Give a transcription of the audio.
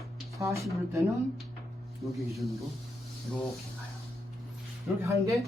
40일 때는 여기 기준으로 이렇게 가요. 이렇게 하는데.